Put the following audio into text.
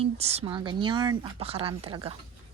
Mga ganyan. Napakarami talaga.